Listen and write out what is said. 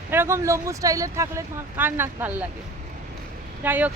এরকম লম্বু স্টাইলের থাকলে কার না ভালো লাগে। যাই হোক।